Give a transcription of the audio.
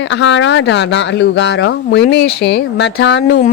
အာဟာရဒါနအလှူကတော့ မွေးနေ့ရှင် မထားနု။